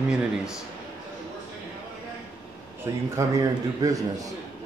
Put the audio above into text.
Communities. So you can come here and do business.